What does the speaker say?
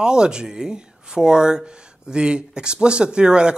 For the explicit theoretical